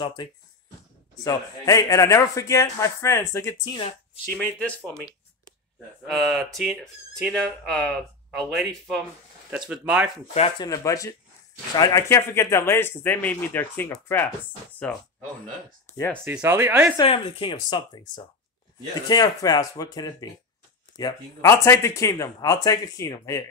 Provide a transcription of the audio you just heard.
Something. So, hey, and I never forget my friends. Look at Tina. She made this for me. Right. Tina, a lady from that's with my from Crafting on a Budget. So I can't forget that ladies because they made me their king of crafts. So. Oh, nice. Yeah, see, so I guess I am the king of something. So, yeah, the king of crafts. What can it be? Yep. I'll take the kingdom. I'll take a kingdom. Hey.